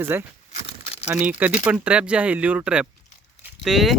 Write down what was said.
आहे. आणि कधी पण ट्रॅप जे आहे, ल्यूर ट्रॅप, ते.